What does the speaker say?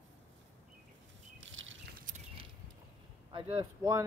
I just want